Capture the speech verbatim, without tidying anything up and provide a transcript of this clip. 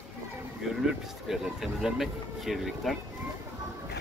Görünür pisliklerden temizlenmek, kirlilikten.